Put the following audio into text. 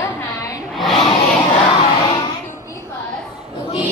Hand to keep us.